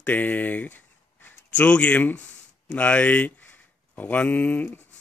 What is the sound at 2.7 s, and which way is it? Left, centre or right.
Speech, centre.